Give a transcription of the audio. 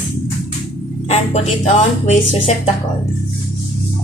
And put it on waste receptacle.